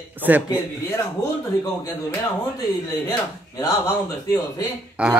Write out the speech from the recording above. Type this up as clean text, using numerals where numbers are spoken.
Como que vivieran juntos y como que durmieran juntos y le dijeron, mira, vamos vestidos, ¿sí? Ajá.